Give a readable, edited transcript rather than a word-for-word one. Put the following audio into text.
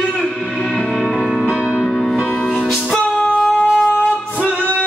一つ。